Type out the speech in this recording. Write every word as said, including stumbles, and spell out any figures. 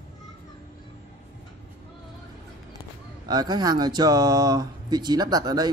À, khách hàng chờ vị trí lắp đặt ở đây.